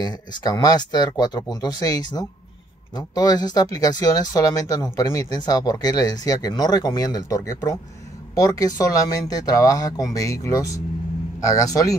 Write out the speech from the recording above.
ScanMaster 4.6, ¿no? Todas estas aplicaciones solamente nos permiten, ¿sabe por qué les decía que no recomiendo el Torque Pro? Porque solamente trabaja con vehículos a gasolina.